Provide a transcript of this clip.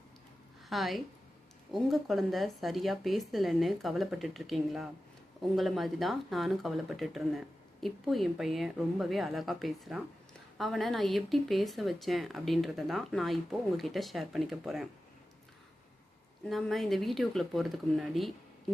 Hi, உங்கள் குழந்த சரியாக பேசலைன்னு கவலைப்பட்டுட்ருக்கீங்களா? உங்களை மாதிரி தான் நானும் கவலைப்பட்டுட்டு இருந்தேன். இப்போது என் பையன் ரொம்பவே அழகாக பேசுகிறான். அவனை நான் எப்படி பேச வச்சேன் அப்படின்றத தான் நான் இப்போது உங்ககிட்ட ஷேர் பண்ணிக்க போகிறேன். நம்ம இந்த வீடியோக்குள்ளே போகிறதுக்கு முன்னாடி.